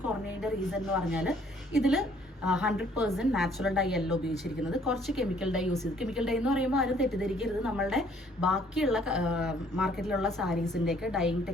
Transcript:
കുറഞ്ഞതിന്റെ reason എന്ന് പറഞ്ഞാൽ ഇതിൽ 100% നാച്ചുറൽ ഡൈ അല്ല ഉപയോഗിച്ചിരിക്കുന്നത്, കുറച്ച് chemical dye use ചെയ്ത്. കെമിക്കൽ ഡൈ എന്ന് പറയുമ്പോൾ ആരും തെറ്റിദ്ധരിക്കരുത്, നമ്മളുടെ ബാക്കിയുള്ള മാർക്കറ്റിലുള്ള സാരീസിന്റെയൊക്കെ ഡൈയിങ്.